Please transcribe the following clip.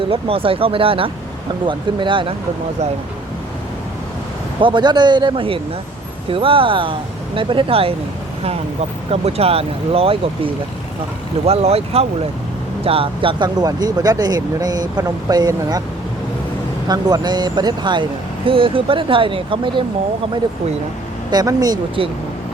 รถมอไซค์เข้าไม่ได้นะทางด่วนขึ้นไม่ได้นะรถมอไซค์นะ พอประยอดได้มาเห็นนะ ถือว่าในประเทศไทยเนี่ยห่างกับกัมพูชาเนี่ย100กว่าปีเลยเนาะหรือว่า100เท่าเลย จากทางด่วนที่ประยอดได้เห็นอยู่ในพนมเปญนะ ทางด่วนในประเทศไทยเนี่ยคือประเทศไทยเนี่ยเขาไม่ได้โม้เขาไม่ได้คุยนะแต่มันมีอยู่จริง